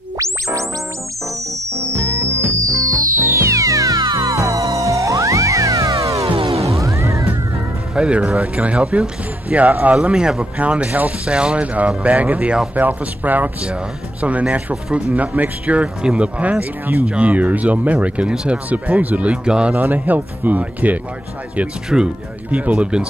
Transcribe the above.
Hi there, can I help you? Yeah, let me have a pound of health salad, a bag of the alfalfa sprouts, some of the natural fruit and nut mixture. In the past few years, Americans have supposedly gone on a health food kick. It's true, people have been